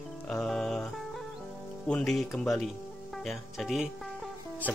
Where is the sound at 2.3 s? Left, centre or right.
Centre.